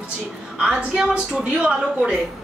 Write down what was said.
আজকে আমার স্টুডিও আলো করে।